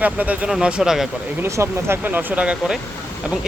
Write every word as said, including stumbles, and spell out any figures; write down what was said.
আপনাদের জন্য নশো টাকা করে। এগুলো সব থাকবে নশো টাকা করে। এবং।